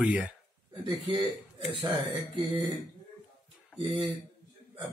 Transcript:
हुई है। देखिए, ऐसा है कि ये।